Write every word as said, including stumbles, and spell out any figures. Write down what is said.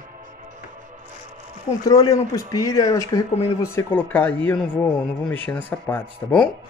O controle eu não pus pilha, eu acho que eu recomendo você colocar aí, eu não vou, não vou mexer nessa parte, tá bom?